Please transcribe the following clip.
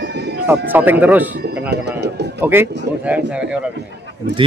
Shooting terus. Kenang-kenangan. Oke. Oh, sayang saya ora ini. Endi?